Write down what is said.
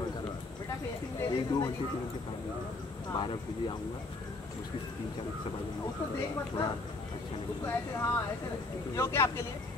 1-2 घंटे 3 घंटे पहले 12 बजे आऊँगा, उसकी 3-4 सब आ जाएंगे, थोड़ा अच्छा नहीं। उसको ऐसे, हाँ ऐसे। ये ओके आपके लिए।